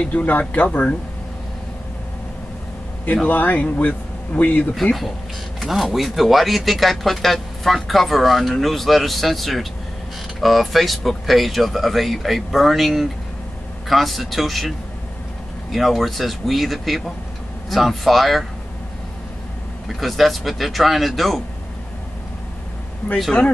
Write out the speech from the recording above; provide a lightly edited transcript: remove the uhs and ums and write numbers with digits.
Do not govern in line with we the people. No, why do you think I put that front cover on the Newsletter Censored Facebook page of a burning Constitution? You know, where it says we the people? It's on fire. Because that's what they're trying to do. They've done it.